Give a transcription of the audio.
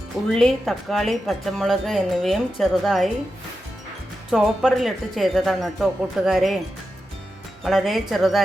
ഉള്ളി, തക്കാളി, പച്ചമുളക് എന്നിവയും ചെറുതായി ചോപ്പറിലിട്ട് ചെയ്തതാണ് കേട്ടോ കൂട്ടുകാരെ. വളരെ ചെറുതായി.